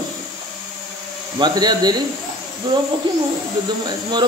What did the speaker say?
A bateria dele durou um pouquinho, demorou.